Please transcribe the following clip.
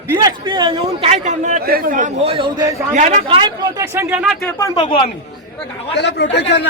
DSP येऊन काय करणार ते पण बघू. याला काय प्रोटेक्शन देणार ते पण बघू आम्ही. त्याला प्रोटेक्शन.